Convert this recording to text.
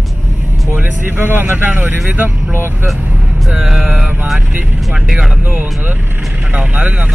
Police ജീപ്പൊക്കെ വന്നിട്ടാണ് ഒരുവിധം block മാറ്റി വണ്ടി കടന്നു പോകുന്നത് കണ്ടോ. എന്നാലും.